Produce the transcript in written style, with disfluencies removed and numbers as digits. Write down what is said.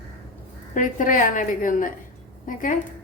അപ്പോൾ ഇത്രയാണ് എടുക്കുന്നത്. ഓക്കെ.